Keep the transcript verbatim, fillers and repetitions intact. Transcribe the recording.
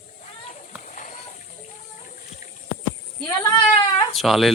চালের।